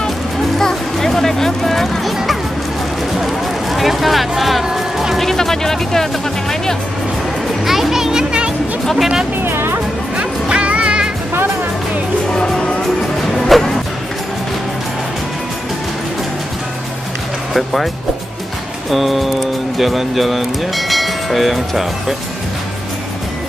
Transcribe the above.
Itu. Ayo mau naik apa? Itu. Naik eskalator. Jadi kita maju lagi ke tempat yang lain yuk. Ayo pengen naik itu. Oke nanti ya. Sekarang nanti. Teh Pai, jalan-jalannya kayak yang capek.